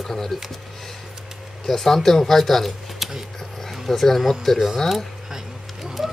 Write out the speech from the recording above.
かなり。じゃあ3点をファイターに。はい。さすがに持ってるよな。はい、持ってます。